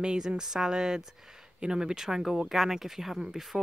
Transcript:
Amazing salads, you know, maybe try and go organic if you haven't before.